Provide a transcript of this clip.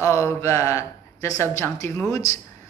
Of the subjunctive moods.